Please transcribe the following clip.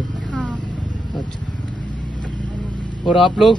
हाँ। अच्छा, और आप लोग?